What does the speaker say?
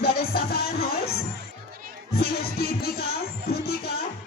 That is Sapphire House, CHT Krika, Krutika.